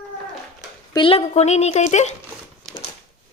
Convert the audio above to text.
పిల్లకు కొని నీకైతే.